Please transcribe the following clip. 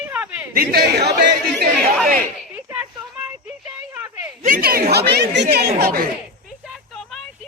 দিতেই হবে, দিতেই হবে। বিচার তোমায় দিতেই হবে। দিতেই হবে, দিতেই হবে। বিচার তোমায়।